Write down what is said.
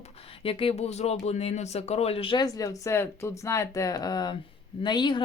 Який був зроблений, ну, це король жезлів, це тут, знаєте, наігра.